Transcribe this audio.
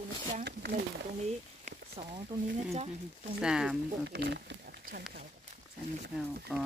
นะจ๊ะหนึ่งตรงนี้สองตรงนี้นะจ๊ะตรงนี้ สามโอเค ชันเขา ฉันเข้าก่อน